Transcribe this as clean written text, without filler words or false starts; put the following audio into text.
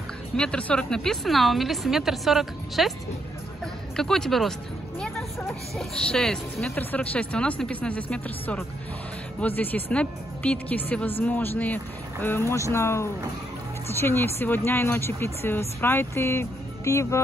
1,40 м написано, а у Мелиссы 1,46 м. Какой у тебя рост? 1,46 м. 6. 1,46 м. А у нас написано здесь 1,40 м. Вот здесь есть напитки всевозможные. Можно в течение всего дня и ночи пить спрайты, пиво.